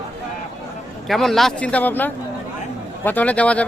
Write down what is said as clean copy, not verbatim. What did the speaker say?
কেমন লাস্ট চিন্তা ভাবনা, কত হলে দেওয়া যাবে?